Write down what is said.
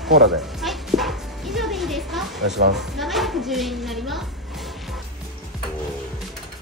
コーラで。はい、以上でいいですか？お願いします。 710円になります。